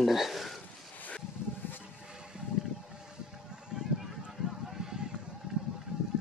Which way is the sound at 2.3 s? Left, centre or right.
Right.